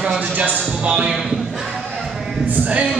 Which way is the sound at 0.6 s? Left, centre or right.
Right.